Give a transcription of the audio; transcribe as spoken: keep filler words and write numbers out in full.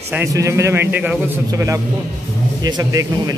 Science museum में जब entry करोगे तो सबसे पहले आपको ये सब देखने को मिलेगा।